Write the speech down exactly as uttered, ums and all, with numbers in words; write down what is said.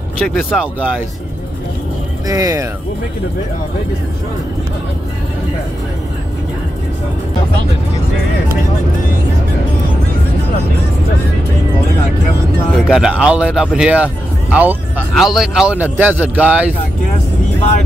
Check this out, guys. Damn. We'll make it to uh, Vegas for sure. Oh, they got Kevin. We got the outlet up in here. Out, uh, outlet out in the desert, guys. Got Guess, Levi.